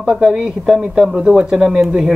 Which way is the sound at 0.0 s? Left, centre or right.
Centre.